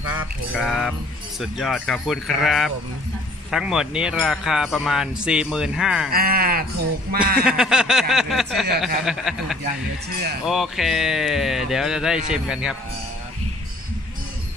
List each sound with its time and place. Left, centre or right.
0.1 s speech: centre
6.1 s speech: right
7.4 s speech: centre